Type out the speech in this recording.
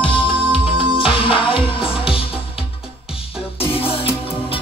Tonight.